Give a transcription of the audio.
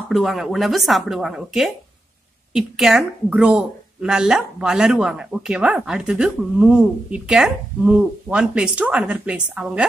சாப்பிடுவாங்க, உணவு சாப்பிடுவாங்க. Okay, it can grow, நல்லா வளருவாங்க. ஓகேவா? அடுத்தது move. It can move one place to another place. அவங்க.